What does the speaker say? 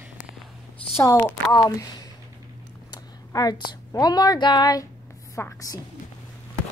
So, alright, one more guy, Foxy.